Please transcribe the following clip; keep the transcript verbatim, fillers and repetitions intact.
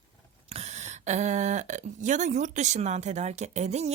Ee, ya da yurt dışından tedarik edin.